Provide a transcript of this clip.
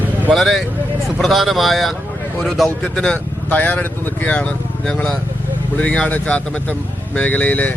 വളരെ സുപ്രധാനമായ ഒരു ദൗത്യത്തിന് തയ്യാറെടുത്ത് നിൽക്കുകയാണ് ഞങ്ങൾ മുള്ളരിങ്ങാട് ചാത്തമറ്റം മേഖലയിലെ